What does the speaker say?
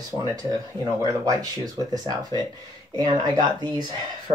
Just wanted to, you know, wear the white shoes with this outfit. And I got these for